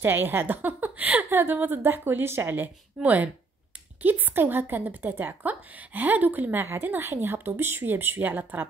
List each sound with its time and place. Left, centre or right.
0.0 s a woman's voice: right